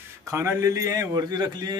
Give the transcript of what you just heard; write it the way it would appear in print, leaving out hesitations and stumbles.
खाना ले लिए हैं, वर्दी रख लिए।